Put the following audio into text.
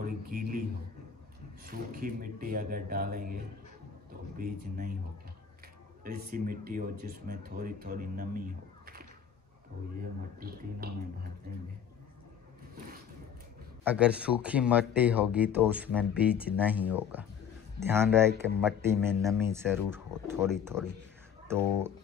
थोड़ी गीली हो। सूखी मिट्टी अगर डालेंगे तो बीज नहीं होगा। ऐसी मिट्टी हो जिसमें थोड़ी थोड़ी नमी हो। तो ये मिट्टी तीनों में भर देंगे। अगर सूखी मिट्टी होगी तो उसमें बीज नहीं होगा। ध्यान रहे कि मिट्टी में नमी ज़रूर हो थोड़ी थोड़ी। तो।